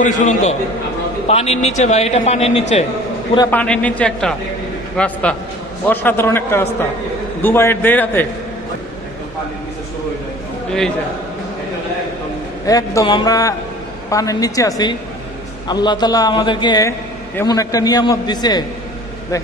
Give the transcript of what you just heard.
সুড়ঙ্গ পানির নিচে ভাই, এটা পানির নিচে, পুরা পানির নিচে একটা রাস্তা, অসাধারণ একটা রাস্তা দুবাইয়ের দেইরাতে। এই যে একদম আমরা পানির নিচে আছি। আল্লাহ তাআলা আমাদেরকে এমন একটা নিয়ামত দিছে।